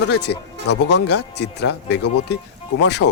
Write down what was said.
রয়েছে নবগঙ্গা, চিত্রা, বেগবতী, কুমার সহ।